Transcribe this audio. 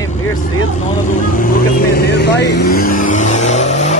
Mercedes, dona do Lucas Menezes, aí.